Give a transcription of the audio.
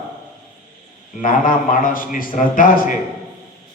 નાના માણસની શ્રદ્ધા છે.